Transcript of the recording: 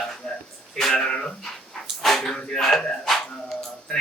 செயலாளர்களும் செயலாளர்.